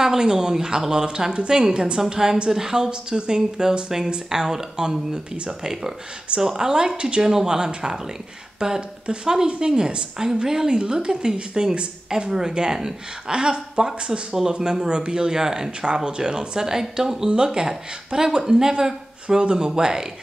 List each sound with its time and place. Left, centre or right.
0.0 s speech: centre
2.0 s a woman's voice: centre
7.2 s a woman's voice: centre
12.3 s speech: centre
17.3 s speech: right